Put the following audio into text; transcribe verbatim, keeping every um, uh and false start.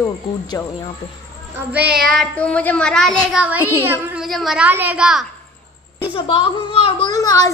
और कूद जाओ यहाँ पे। अबे यार तू मुझे मरा लेगा भाई, अब मुझे मरा लेगा। इसे भागूंगा और बोलूंगा।